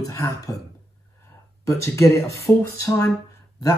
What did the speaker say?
Happen. But to get it a fourth time, that